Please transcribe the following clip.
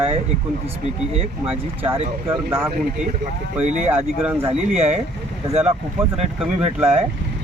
आहे 29पैकी एक. माझी 4 एकर 10 गुंठे पहिले अधिग्रहण झालेली आहे, तर त्याला खूपच रेट कमी भेटला आहे.